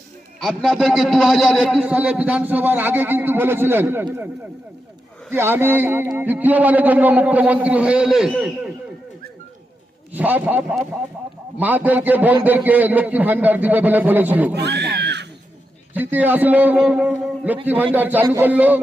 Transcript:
আপনাদেরকে 2021 সালে বিধানসভার আগে কিন্তু বলেছিলেন যে আমি তৃতীয়বারের জন্য মুখ্যমন্ত্রী হয়ে এলে সব মাদেরকে, বোনদেরকে লক্ষ্মী ভান্ডার দিবে বলে বলেছিল। জিতে আসলো, লক্ষ্মী ভান্ডার চালু করলো।